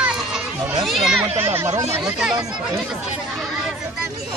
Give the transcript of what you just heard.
No le hace, dale vuelta a la maroma, al otro lado, mijo, eso.